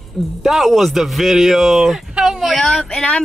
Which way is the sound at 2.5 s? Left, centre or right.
Centre.